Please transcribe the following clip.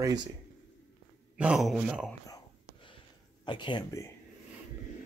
Crazy. No, no, no. I can't be.